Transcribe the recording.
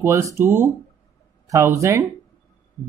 Equals to 1000।